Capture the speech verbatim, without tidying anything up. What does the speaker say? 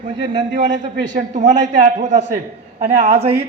म्हणजे नंदीवाल्याचं पेशंट तुम्हालाही ते आठवत असेल आणि आजही.